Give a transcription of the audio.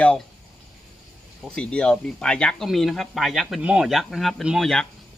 ยว พวกสีเดียวมีปลายักษ์ก็มีนะครับปลายักษ์เป็นหม้อยักษ์นะครับ เป็นหม้อยักษ์